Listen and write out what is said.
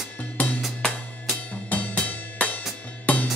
(no speech)